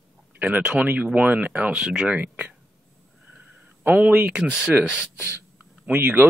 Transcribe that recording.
And a 21-ounce drink only consists, when you go